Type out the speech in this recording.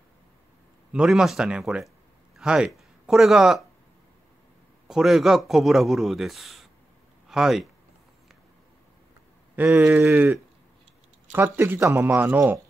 乗りましたね、これ。はい。これがコブラブルーです。はい。買ってきたままの